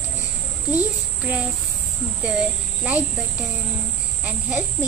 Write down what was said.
Please press the like button and help me.